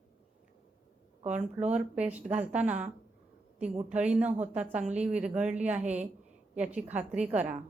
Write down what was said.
Cornflour paste घालताना ती गुठळी न होता चांगली विरघळली आहे याची खात्री करा.